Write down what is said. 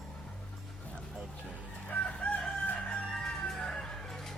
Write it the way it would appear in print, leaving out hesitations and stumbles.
5K.